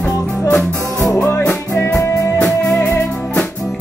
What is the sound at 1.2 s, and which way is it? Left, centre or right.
Music, left.